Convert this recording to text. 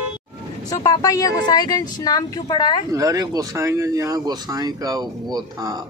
सो पापा, ये गोसाईगंज नाम क्यों पड़ा है? अरे गोसाईगंज यहाँ गोसाई का वो था।